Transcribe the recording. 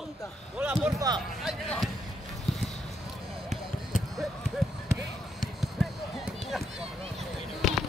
Bola, porfa.